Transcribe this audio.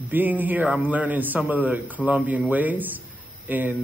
Being here, I'm learning some of the Colombian ways, and